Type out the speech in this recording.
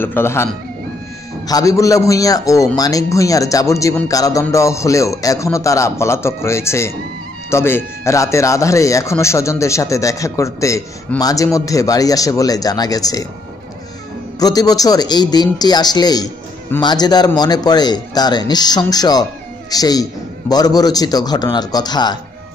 প্রধান। হাবিবুল্লাহ ভূঁইয়া ও মানিক ভূঁইয়ার যাবজ্জীবন কারাদণ্ড হলেও এখনও তারা পলাতক রয়েছে। তবে রাতের আধারে এখনও স্বজনদের সাথে দেখা করতে মাঝে মধ্যে বাড়ি আসে বলে জানা গেছে। প্রতি বছর এই দিনটি আসলেই মাজেদার মনে পড়ে তার নৃশংস সেই বর্বরোচিত ঘটনার কথা।